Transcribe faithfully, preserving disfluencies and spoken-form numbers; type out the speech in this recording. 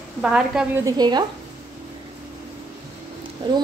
बाहर का व्यू दिखेगा। रूम।